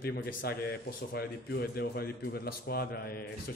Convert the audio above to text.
Primo che sa che posso fare di più e devo fare di più per la squadra e sto